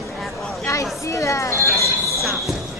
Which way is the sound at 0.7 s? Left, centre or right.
Left.